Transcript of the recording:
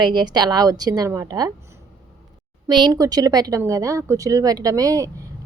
Try చేస్తే అలా వచ్చిందనమాట. మెయిన్ కుచ్చులు పెట్టడం కదా, కుచ్చులు పెట్టడమే.